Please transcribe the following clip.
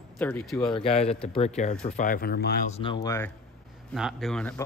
32 other guys at the Brickyard for 500 miles. No way. Not doing it. But